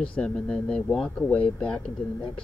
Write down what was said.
Them, and then they walk away back into the next.